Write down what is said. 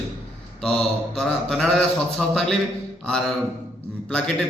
তো তেনারা সৎসাহস থাকলে আর প্লাকেটে।